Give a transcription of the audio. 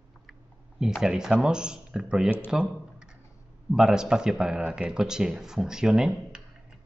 Inicializamos el proyecto, barra espacio para que el coche funcione.